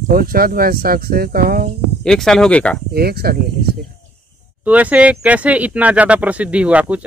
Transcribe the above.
वो चौथ बैसाख से कहो। एक साल हो गए का? एक साल नहीं से। तो ऐसे कैसे इतना ज्यादा प्रसिद्धि हुआ, कुछ?